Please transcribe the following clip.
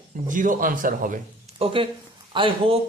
Zero answer হবে। ওকে, I hope.